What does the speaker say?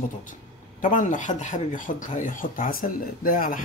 بطاطا. طبعا لو حد حابب يحط عسل ده على.